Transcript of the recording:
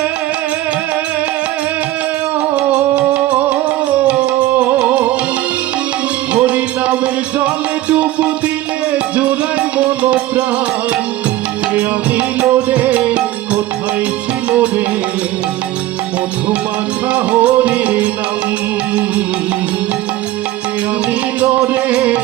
হরি নামের জলে ডুব দিলে জোড়াই মন প্রাণ। কে আনিল রে, কোথায় ছিল রে মধুমাখা হরির নাম? কে আনিল রে?